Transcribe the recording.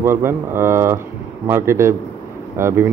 পারবেন। মার্কেটে বিভিন্ন।